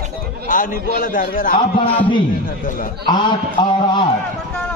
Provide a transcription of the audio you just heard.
अब बराबरी 8 और 8।